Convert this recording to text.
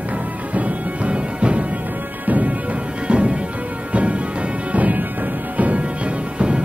(no speech)